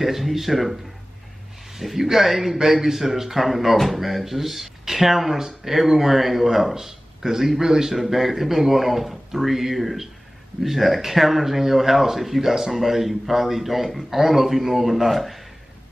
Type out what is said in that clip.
He should have. If you got any babysitters coming over, man, just cameras everywhere in your house. Because he really should have been, it's been going on for 3 years. You should have cameras in your house if you got somebody you probably don't, I don't know if you know him or not.